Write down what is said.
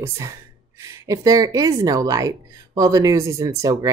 If there is no light, well, the news isn't so great.